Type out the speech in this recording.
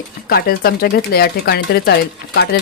काट्याचा चमचा घेतला या ठिकाणी तरी चालेल. काट्याच्या.